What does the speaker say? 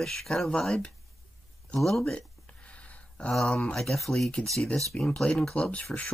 Kind of vibe, a little bit. I definitely could see this being played in clubs for sure.